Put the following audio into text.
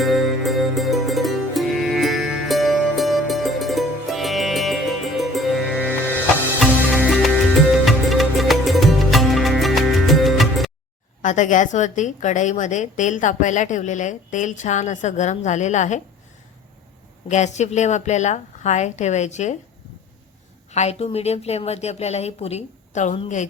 आता गॅसवरती कढईमध्ये तेल तापायला ठेवलेलं आहे. तेल छान असं गरम झालेलं आहे. गॅसची फ्लेम आपल्याला हाय ठेवायची आहे. हाय टू मीडियम फ्लेमवरती आपल्याला ही पुरी तळून घ्यायची.